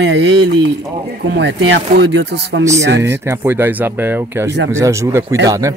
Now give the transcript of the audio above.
Ele, como é? Tem apoio de outros familiares? Sim, tem apoio da Isabel, que nos ajuda a cuidar, né?